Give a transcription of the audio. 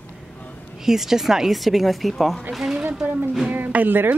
He's just not used to being with people. I can't even put him in here. I literally